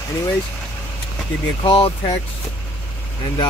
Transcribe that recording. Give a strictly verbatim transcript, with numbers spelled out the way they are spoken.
Anyways, give me a call, text, and uh,